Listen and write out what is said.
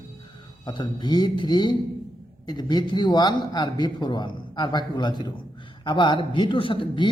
অর্থাৎ V three, এই যে V three one আর V four one, আর বাকিগুলো জিরো। আবার ভি টুর সাথে ভি।